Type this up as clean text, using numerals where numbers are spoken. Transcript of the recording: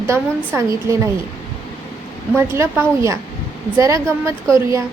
मुद्दामहून सांगितले नाही. म्हटलं पाहूया, जरा गंमत करूया.